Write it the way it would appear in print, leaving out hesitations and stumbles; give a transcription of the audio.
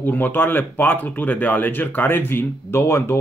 Următoarele 4 ture de alegeri care vin, 2 în